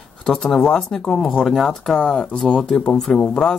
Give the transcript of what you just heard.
Хто стане власником горнятка з логотипом Free Move.